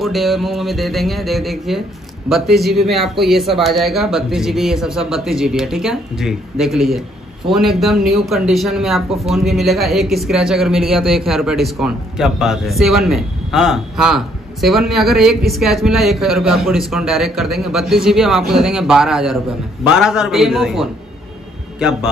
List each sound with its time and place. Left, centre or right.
0.0 s speech: centre